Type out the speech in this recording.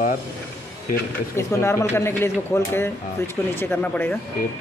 फिर इसको नॉर्मल करने के लिए इसको खोल के स्विच को नीचे करना पड़ेगा।